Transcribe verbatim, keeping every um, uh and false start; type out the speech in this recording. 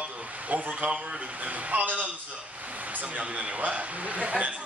the overcomer, and, and all that other stuff. Some of y'all looking at what? That's